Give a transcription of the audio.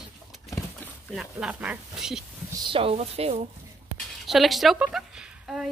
Nou, laat maar. Zo, wat veel. Zal ik stroop pakken?